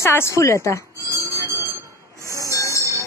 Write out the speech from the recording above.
শ্বাস ফুল এতা।